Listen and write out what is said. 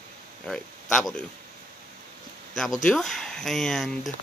Alright, that will do. That will do. And...